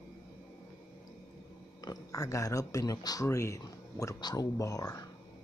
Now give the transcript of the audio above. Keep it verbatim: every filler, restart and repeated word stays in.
I got up in the crib with a crowbar.